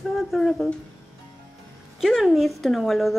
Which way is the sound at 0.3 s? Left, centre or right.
Centre.